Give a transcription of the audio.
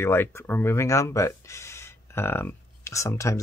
Like removing them, but sometimes.